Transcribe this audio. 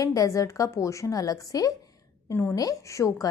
Desert का portion अलग से इन्होंने शो कर।